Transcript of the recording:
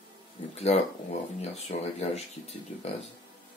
Donc là, on va revenir sur le réglage qui était de base.